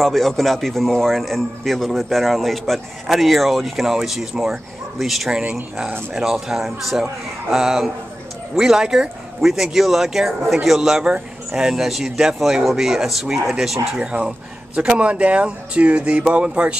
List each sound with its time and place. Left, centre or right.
0.0 s a man's voice: centre
5.4 s a man's voice: centre
13.9 s speech: centre